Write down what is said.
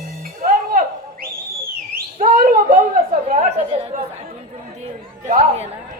सर्व सर्व भव्य सम्राट सत्राजित या.